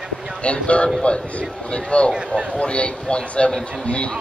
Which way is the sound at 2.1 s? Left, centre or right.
Right.